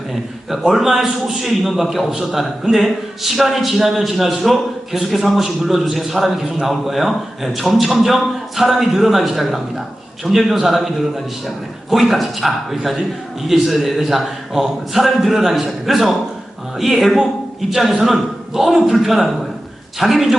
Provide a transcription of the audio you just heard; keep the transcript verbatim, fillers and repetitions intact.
예, 그러니까 얼마의 소수의 인원밖에 없었다는. 근데 시간이 지나면 지날수록 계속해서 한 번씩 눌러주세요. 사람이 계속 나올 거예요. 예, 점점점 사람이 늘어나기 시작을 합니다. 점점점 사람이 늘어나기 시작을 해요. 거기까지. 자, 여기까지. 이게 있어야 되는데, 자, 어, 사람이 늘어나기 시작해요. 그래서 어, 이 애굽 입장에서는 너무 불편한 거예요. 자기 민족.